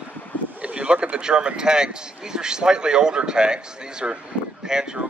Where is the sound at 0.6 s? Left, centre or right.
Right.